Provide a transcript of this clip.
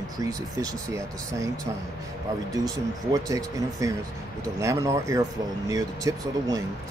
Increase efficiency at the same time by reducing vortex interference with the laminar airflow near the tips of the wing.